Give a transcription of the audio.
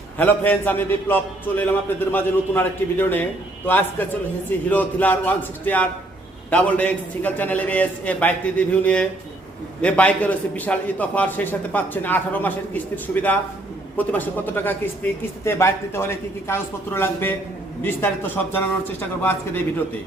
Hello friends, আমি বিপ্লব, চলে এলাম আপনাদের মাঝে নতুন আরেকটি ভিডিও নিয়ে। তো আজকে চলে এসেছি hero thriller 160 R double disc single channel ABS এই বাইকটি রিভিউ নিয়ে। এই বাইকে রয়েছে বিশাল ঈদ অফার, সেই সাথে পাচ্ছেন 18 মাসের কিস্তির সুবিধা। প্রতি মাসে কত টাকা কিস্তি, কিস্তিতে বাইক নিতে হলে কি কি কাগজপত্র লাগবে, বিস্তারিত সব জানানোর চেষ্টা করবো আজকের এই ভিডিওতে।